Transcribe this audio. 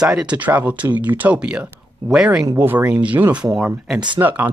Decided to travel to Utopia, wearing Wolverine's uniform, and snuck onto